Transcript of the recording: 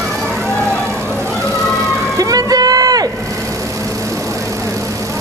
김민지!